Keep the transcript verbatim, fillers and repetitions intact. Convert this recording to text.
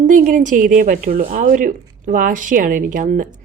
എന്തെങ്കിലും ചെയ്തേ പറ്റുള്ളൂ, ആ ഒരു വാശിയാണ് എനിക്ക് അന്ന്.